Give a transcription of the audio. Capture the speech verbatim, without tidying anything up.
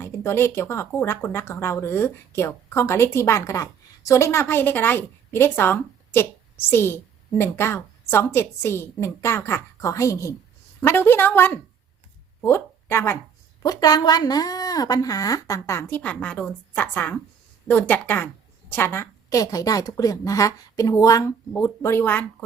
เป็นตัวเลขเกี่ยวข้องกับคู่รักคนรักของเราหรือเกี่ยวข้องกับเลขที่บ้านก็ได้ ส่วนเลขหน้าไพ่เลขอะไร มีเลข สอง เจ็ด สี่ หนึ่ง เก้า สอง เจ็ด สี่ หนึ่ง เก้า ค่ะ ขอให้เฮงๆมาดูพี่น้องวัน พุธกลางวัน พุธกลางวันนะปัญหาต่างๆ ที่ผ่านมาโดนสะสาง โดนจัดการชนะแก้ไขได้ทุกเรื่องนะคะ เป็นห่วงบุตรบริวาร